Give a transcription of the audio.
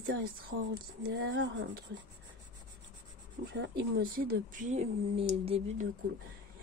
Extraordinaire, un truc. Il me suit depuis mes débuts de couleur.